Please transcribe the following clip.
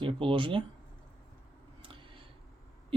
Положення.